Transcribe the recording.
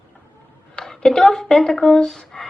The Two of Pentacles.